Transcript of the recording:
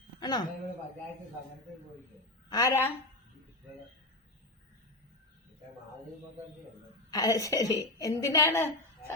ആണോ? ആരാ? അത് ശരി. എന്തിനാണ്?